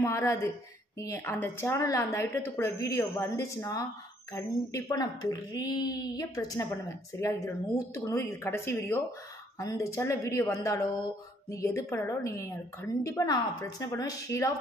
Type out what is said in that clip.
மாறாது. நீ அந்த சேனலில் அந்த ஐட்டத்துக்குள்ள வீடியோ வந்துச்சுன்னா கண்டிப்பாக நான் பெரிய பிரச்சனை பண்ணுவேன், சரியா? இதில் 100க்கு 100 இது கடைசி வீடியோ. அந்த சேனலில் வீடியோ வந்தாலோ நீ எது பண்ணாலோ நீ கண்டிப்பாக நான் பிரச்சனை பண்ணுவேன். ஷீலா.